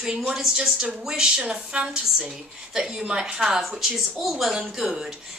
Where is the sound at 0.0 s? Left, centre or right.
Centre.